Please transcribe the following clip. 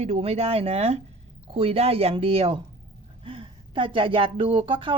ดูไม่ได้นะ คุยได้อย่างเดียว ถ้าจะอยากดูก็เข้า